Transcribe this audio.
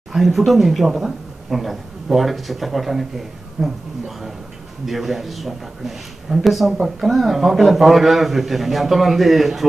ఆయన ఫోటో మీ ఇంట్లో ఉంటుందా? ఉండదు. గోడకి చిత్రపటానికి దేవుడు వెంకటేశ్వర పక్కనే, వెంకటేశ్వర పక్కన పవన్ కళ్యాణ్ పెట్టారండి. ఎంతమంది.